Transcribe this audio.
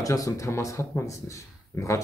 Rajas und Tamas hat man es nicht. In